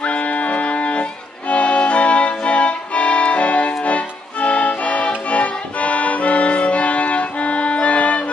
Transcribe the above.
(no speech)